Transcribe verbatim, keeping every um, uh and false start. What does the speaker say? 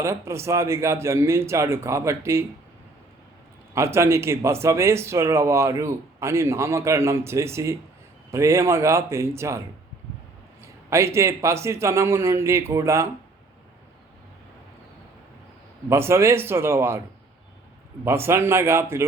వరప్రసాదిగా జన్మించాడు కాబట్టి అతనికి బసవేశ్వరుల వారు అని నామకరణం చేసి ప్రేమగా పెంచారు. అయితే పసితనము నుండి కూడా బసవేశ్వరుల వారు బసన్నగా పిలువ.